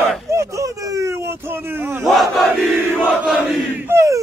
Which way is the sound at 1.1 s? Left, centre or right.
Right.